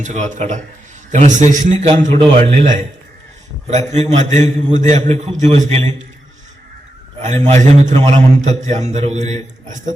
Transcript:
आमच्या गावात काढा. त्यामुळे शैक्षणिक काम थोडं वाढलेलं आहे. प्राथमिक माध्यमिकमध्ये आपले खूप दिवस गेले आणि माझे मित्र मला म्हणतात, ते आमदार वगैरे असतात.